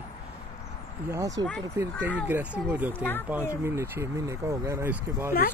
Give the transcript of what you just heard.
यहाँ से ऊपर फिर कई एग्रेसिव हो जाते हैं। 5 महीने 6 महीने का हो गया ना, इसके बाद।